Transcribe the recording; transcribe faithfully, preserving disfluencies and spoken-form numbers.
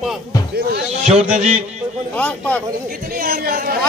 छोड़ दे जी।